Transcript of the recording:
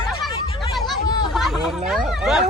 โดนแล้ว